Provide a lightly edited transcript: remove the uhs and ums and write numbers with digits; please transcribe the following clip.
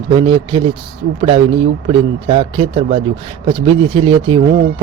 ભાઈને એક ઠેલી ઉપડાવીને એ ઉપડીને ખેતર બાજુ. પછી બીજી થેલી હતી હું.